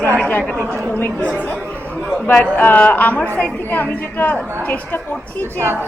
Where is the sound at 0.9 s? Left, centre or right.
Left.